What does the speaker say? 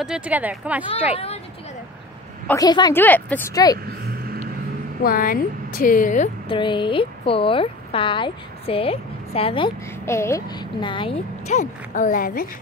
We'll do it together. Come on, straight. No, I don't want to do it together. Okay, fine, do it, but straight. 1, 2, 3, 4, 5, 6, 7, 8, 9, 10, 11,